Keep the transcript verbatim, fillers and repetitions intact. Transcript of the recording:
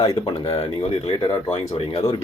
இது பண்ணுங்க, நீங்கள் வந்து ரிலேட்டடாக ட்ராயிங்ஸ் வரீங்க, அது ஒரு.